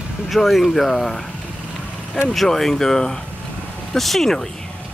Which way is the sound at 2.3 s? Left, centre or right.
Centre.